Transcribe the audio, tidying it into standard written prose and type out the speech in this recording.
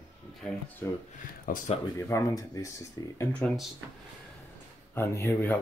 Okay, so I'll start with the apartment. This is the entrance, and here we have